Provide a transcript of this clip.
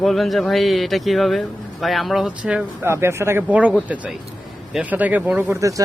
বলবেন যে ভাই এটা কিভাবে? ভাই আমরা হচ্ছে ব্যবসাটাকে বড় করতে চাই,